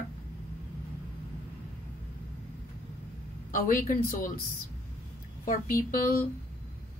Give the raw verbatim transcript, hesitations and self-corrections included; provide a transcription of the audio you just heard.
Awakened souls, for people.